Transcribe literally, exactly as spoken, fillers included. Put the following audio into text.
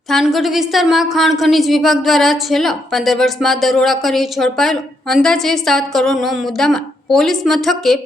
થાનગઢ વિસ્તારમાં ખાણ ખનીજ વિભાગ દ્વારા છેલ્લા પંદર વર્ષમાં દરોડા કરી ઝડપાયેલો અંદાજે સાત કરોડનો મુદ્દામાલ પોલીસ મથકે.